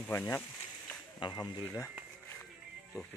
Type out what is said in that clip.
Banyak, alhamdulillah. Tuh.